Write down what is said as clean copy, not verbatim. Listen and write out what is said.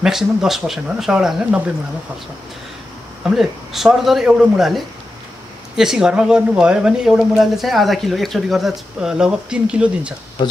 Maximum 10% भनौँ, 100वटा हाल्ने 90 मुढामा फल्छ। हामीले सरदर एउटा मुढाले एसी घरमा गर्नुभयो भने एउटा मुढाले चाहिँ आधा किलो, एकचोटि गर्दा लगभग 3 किलो दिन्छ।